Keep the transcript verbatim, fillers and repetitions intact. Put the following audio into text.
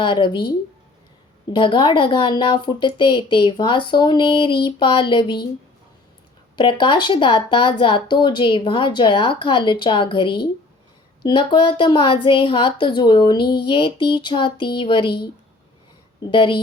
रवी, ढगाढगांना फुटते तेव्हा सोनेरी पालवी. प्रकाशदाता जातो जेव्हा जळाखालच्या घरी, नकळत माझे हात जुळोनी येती छातीवरी. दरी.